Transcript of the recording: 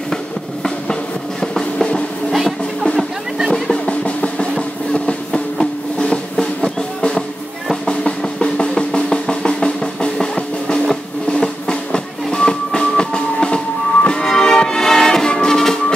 Ej, jak się poprawiamy, to nie rób.